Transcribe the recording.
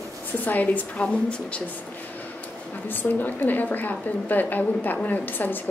Society's problems, which is obviously not going to ever happen. But I went back when I decided to go.